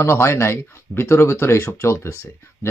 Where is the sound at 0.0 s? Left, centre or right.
Left.